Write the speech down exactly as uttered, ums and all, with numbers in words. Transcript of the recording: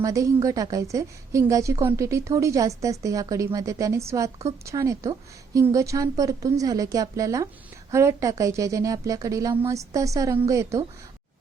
मध्ये हिंग टाकायचे. हिंगाची क्वांटिटी थोडी जास्त असते ह्या कढीमध्ये, त्याने स्वाद खूप छान येतो. हिंग छान परतून झालं की आपल्याला हळद टाकायची आहे, ज्याने आपल्या कढीला मस्त असा रंग येतो.